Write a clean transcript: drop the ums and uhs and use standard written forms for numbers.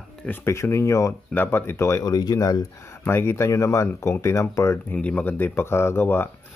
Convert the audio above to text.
Inspection ninyo, dapat ito ay original. Makikita nyo naman kung tinampered, hindi maganda yung pagkakagawa.